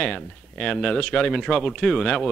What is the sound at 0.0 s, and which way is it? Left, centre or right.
Speech, left.